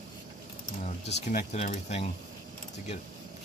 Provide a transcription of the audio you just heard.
You know, disconnected everything to get